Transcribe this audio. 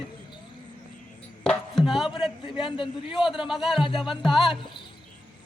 அஸ்தினாபுரத்து வேந்தன் துரியோதன மகாராஜா வந்தார்.